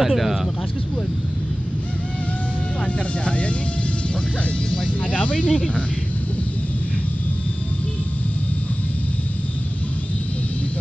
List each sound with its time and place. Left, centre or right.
0.0 s speech: centre
3.3 s speech: left
4.8 s speech: left